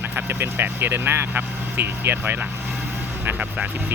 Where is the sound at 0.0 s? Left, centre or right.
Right.